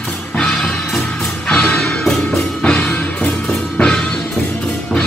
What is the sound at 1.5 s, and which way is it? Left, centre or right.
Music, centre.